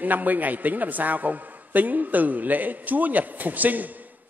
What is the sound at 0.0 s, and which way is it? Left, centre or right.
A man's voice, right.